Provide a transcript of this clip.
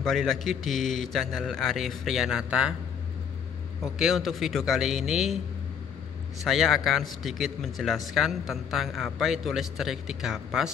Kembali lagi di channel Arif Rianata. Oke, untuk video kali ini saya akan sedikit menjelaskan tentang apa itu listrik 3 pas.